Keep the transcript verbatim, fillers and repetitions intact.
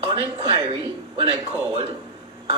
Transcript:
On inquiry, when I called,